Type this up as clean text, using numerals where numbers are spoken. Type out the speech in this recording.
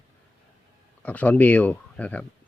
อักษรเบรลนะครับ